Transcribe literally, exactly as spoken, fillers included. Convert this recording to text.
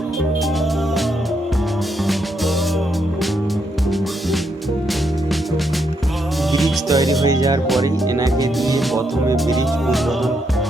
Bridge তৈরি হয়ে যাওয়ার পরেই এনাকে দিয়ে প্রথমে ব্রিজ উদ্বোধন।